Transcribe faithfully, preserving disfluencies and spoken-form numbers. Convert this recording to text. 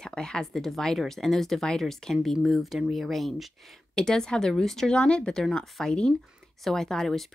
how it has the dividers, and those dividers can be moved and rearranged. It does have the roosters on it, but they're not fighting. So I thought it was